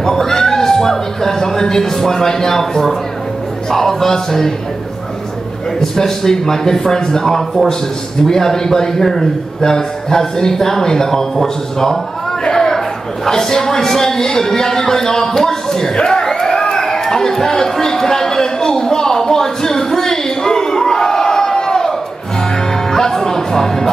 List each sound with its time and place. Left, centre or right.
0.0 s a sound: centre
3.7 s speech: centre
5.8 s a man's voice: centre
16.1 s crowd: centre
16.7 s a sound: centre
22.8 s music: centre